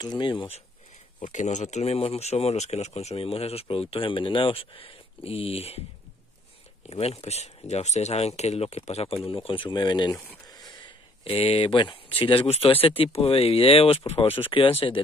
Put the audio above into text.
Mismos, porque nosotros mismos somos los que nos consumimos esos productos envenenados. Y bueno, pues ya ustedes saben qué es lo que pasa cuando uno consume veneno. Bueno, si les gustó este tipo de videos, por favor suscríbanse.